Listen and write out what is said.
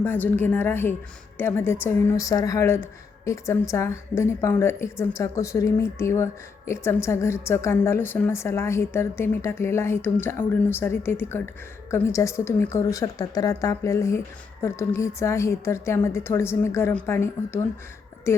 भाजून घेणार आहे. त्यामध्ये चवीनुसार हळद 1 चमचा, धने पावडर 1 चमचा, कसुरी मेथी व 1 चमचा घरचं कांदा लसूण मसाला आहे तर ते मी टाकलेलं आहे. तुमच्या आवडीनुसार इथे तिखट कमी जास्त तुम्ही करू शकता. तर आता आपल्याला हे परतून घ्यायचं आहे. तर त्यामध्ये थोडंसं मी गरम पाणी ओतून तेल.